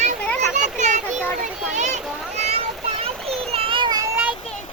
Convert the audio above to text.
பக்கத்துல இருக்க தோட்டத்துக்கு வந்திருக்கோம்.